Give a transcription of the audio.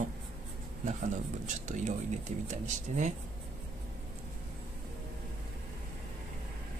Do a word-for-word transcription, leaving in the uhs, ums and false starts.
中の部分ちょっと色を入れてみたりしてね。